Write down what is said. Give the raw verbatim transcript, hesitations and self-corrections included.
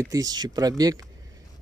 Тысячи пробег.